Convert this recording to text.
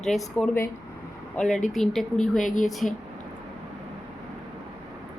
Dress করবে। Already 3:20 হয়ে গিয়েছে।